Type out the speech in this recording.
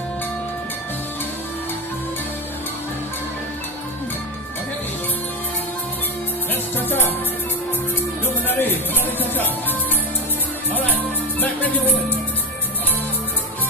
Okay. Let's cha-cha. Jom menari, menari cha-cha. Alright, back, back, forward.